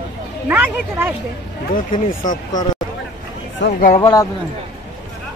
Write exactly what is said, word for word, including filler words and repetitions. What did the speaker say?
ना खींच रहा है। देखनी सब कर सब गड़बड़ आदमी।